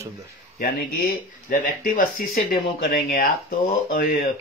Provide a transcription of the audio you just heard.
यानी कि जब एक्टिव 80 से डेमो करेंगे आप तो।